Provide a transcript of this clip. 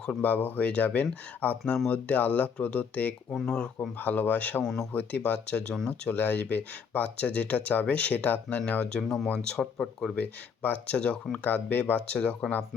বাবা হয়ে যাবেন, আপনার মধ্যে আল্লাহ প্রদত্ত এক অন্যরকম ভালোবাসা অনুভূতি বাচ্চার জন্য চলে আসবে। বাচ্চা যেটা চাবে সেটা আপনার নেওয়ার জন্য মন ছটফট করবে। বাচ্চা যখন কাঁদবে, বাচ্চা যখন আপনার